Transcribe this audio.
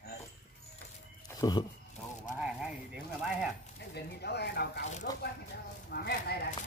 Đồ mà hai điểm là mấy ha. Cái rình chỗ đầu cầu lúc á mà mấy đây là.